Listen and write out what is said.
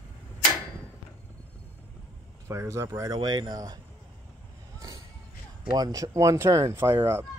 Fires up right away now. One turn, fire up.